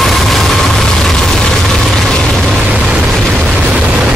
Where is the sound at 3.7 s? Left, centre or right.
Centre.